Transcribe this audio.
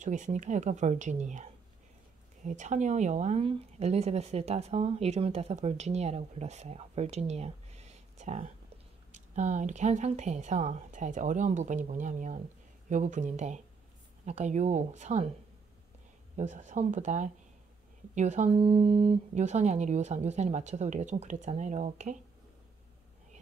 쪽에 있으니까 여기가 버지니아. 그 처녀 여왕 엘리자베스를 따서 이름을 따서 버지니아라고 불렀어요. 버지니아. 자, 이렇게 한 상태에서 자, 이제 어려운 부분이 뭐냐면 요 부분인데 아까 요 선보다 요 선이 아니라 요 선을 맞춰서 우리가 좀 그렸잖아요. 이렇게.